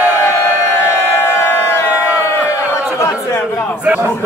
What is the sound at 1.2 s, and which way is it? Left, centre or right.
Crowd, left.